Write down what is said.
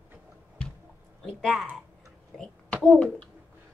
Like that. Like, ooh.